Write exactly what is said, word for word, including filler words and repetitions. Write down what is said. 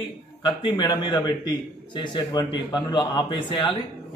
కత్తి మెడ మీద పెట్టి చేసేటువంటి పనులు ఆపేసేయాలి.